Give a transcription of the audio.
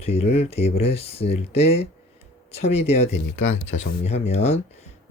2를 대입을 했을 때 참이 돼야 되니까, 자, 정리하면.